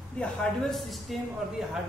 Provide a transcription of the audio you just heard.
The hardware system or the hardware.